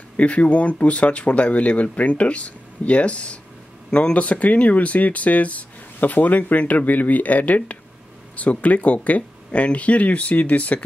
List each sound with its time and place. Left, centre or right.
0.2 s speech: left